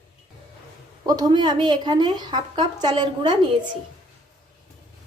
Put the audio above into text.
প্রথমে আমি এখানে হাফ কাপ চালের গুঁড়া নিয়েছি।